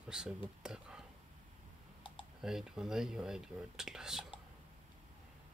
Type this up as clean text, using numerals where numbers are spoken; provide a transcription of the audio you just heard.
गुप्ताको ID हुँदा यो आइडीबाट।